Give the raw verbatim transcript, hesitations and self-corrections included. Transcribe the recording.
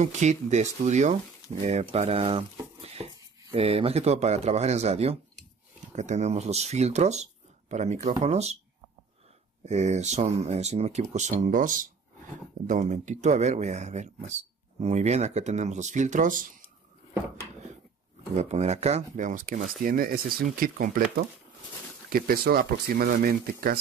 Un kit de estudio eh, para, eh, más que todo para trabajar en radio. Acá tenemos los filtros para micrófonos. Eh, son, eh, si no me equivoco, son dos. Da un momentito, a ver, voy a ver más. Muy bien, acá tenemos los filtros. Voy a poner acá, veamos qué más tiene. Ese es un kit completo que pesó aproximadamente casi